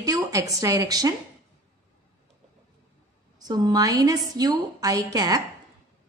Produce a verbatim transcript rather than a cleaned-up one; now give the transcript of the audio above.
X direction. So minus u I cap.